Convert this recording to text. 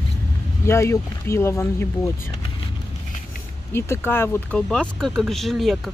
Я ее купила в Ангиботе. И такая вот колбаска, как желе.